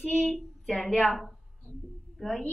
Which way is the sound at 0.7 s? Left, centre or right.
Centre.